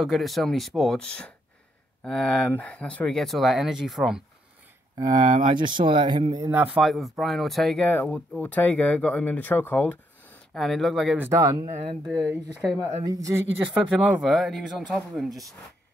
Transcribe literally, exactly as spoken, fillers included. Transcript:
Good at so many sports. Um, that's where he gets all that energy from. Um, I just saw that him in that fight with Brian Ortega. Ortega got him in the chokehold, and it looked like it was done. And uh, he just came out and he just, he just flipped him over, and he was on top of him, just.